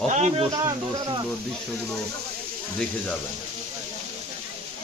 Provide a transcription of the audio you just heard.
অপূর্ব সুন্দর সুন্দর দৃশ্যগুলো দেখে যাবেন।